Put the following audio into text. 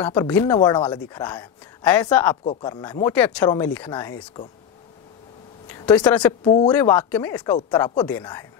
यहाँ पर भिन्न वर्ण वाला दिख रहा है, ऐसा आपको करना है, मोटे अक्षरों में लिखना है इसको। तो इस तरह से पूरे वाक्य में इसका उत्तर आपको देना है।